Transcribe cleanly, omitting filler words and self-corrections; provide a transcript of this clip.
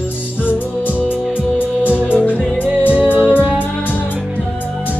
Snow clear.